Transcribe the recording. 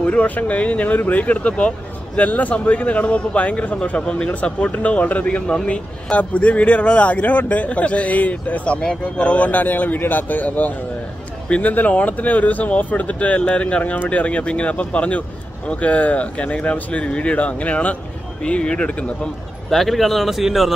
ഒരു വർഷം കഴിഞ്ഞ് ഞങ്ങളൊരു ബ്രേക്ക് എടുത്തപ്പോൾ ഇതെല്ലാം സംഭവിക്കുന്നത് കാണുമ്പോൾ ഇപ്പോൾ ഭയങ്കര സന്തോഷം. അപ്പം നിങ്ങളുടെ സപ്പോർട്ടിന് വളരെയധികം നന്ദി. പുതിയ വീഡിയോ ഇടണമെന്ന് ആഗ്രഹമുണ്ട്, പക്ഷേ ഈ സമയമൊക്കെ കുറവുകൊണ്ടാണ് ഞങ്ങൾ വീഡിയോ ഇടാത്തത്. അപ്പം പിന്നെന്തായാലും ഓണത്തിന് ഒരു ദിവസം ഓഫ് എടുത്തിട്ട് എല്ലാവരും കറങ്ങാൻ വേണ്ടി ഇറങ്ങി. അപ്പം ഇങ്ങനെ അപ്പം പറഞ്ഞു നമുക്ക് കാനഗ്രാംസിലൊരു വീഡിയോ ഇടാം. അങ്ങനെയാണ് ഈ വീഡിയോ എടുക്കുന്നത്. അപ്പം ബാക്കിൽ കാണുന്നതാണ് സീനിന്റെ പറഞ്ഞത്.